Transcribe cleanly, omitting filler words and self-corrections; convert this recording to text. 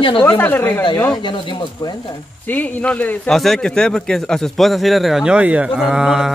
Ya nos dimos cuenta, ya nos dimos cuenta. Sí, y no le O sea que usted, porque a su esposa sí le regañó y a...